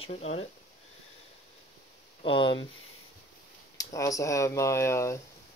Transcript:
On it. I also have my